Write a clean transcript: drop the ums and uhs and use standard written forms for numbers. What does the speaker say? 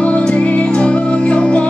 Only who you